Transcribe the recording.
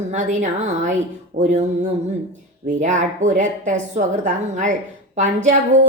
ന്നതിനായി ഒരുങ്ങും വിരാട്പുരത്തെ സ്വകൃതങ്ങൾ.